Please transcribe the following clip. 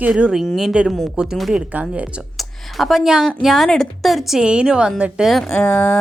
ഒരു റിങ്ങിന്റെ ഒരു മൂക്കുത്തിയും കൂടി എടുക്കാമെന്ന് വിചാരിച്ചു. അപ്പം ഞാൻ എടുത്തൊരു ചെയിന് വന്നിട്ട്.